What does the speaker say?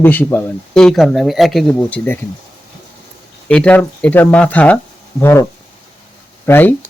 বেশি পাবেন। এই কারণে আমি এক একে বলছি। দেখেন, এটার মাথা ভরট প্রায়।